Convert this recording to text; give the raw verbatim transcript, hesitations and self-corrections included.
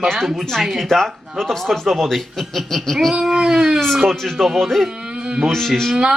Masz tu buciki, Piękna jest, tak? No to wskocz do wody. Mm. Skoczysz do wody? Musisz. No.